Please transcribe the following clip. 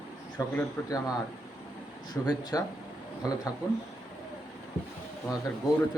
সকলের প্রতি আমার শুভেচ্ছা, ভালো থাকুন। তোমাদের গৌর।